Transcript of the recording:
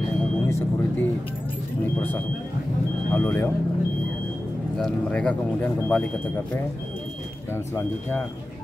Menghubungi security Universitas Haluoleo dan mereka kemudian kembali ke TKP dan selanjutnya.